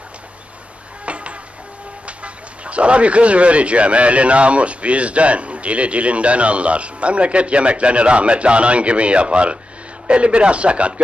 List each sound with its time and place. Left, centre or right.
1.0 s music: right
2.0 s a man's voice: right